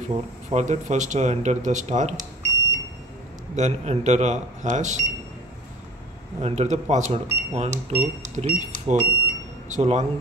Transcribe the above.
4. For that, first enter the star, then enter a hash, enter the password 1234. So long.